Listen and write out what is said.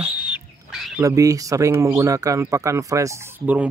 lebih sering menggunakan pakan fresh burung.